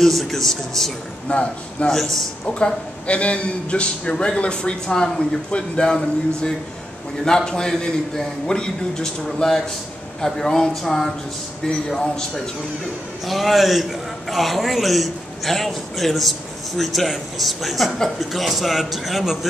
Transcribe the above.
Music is concerned. Nice, nice. Yes. Okay. And then just your regular free time when you're putting down the music, when you're not playing anything, what do you do just to relax, have your own time, just be in your own space? What do you do? I hardly have any free time for space because I'm a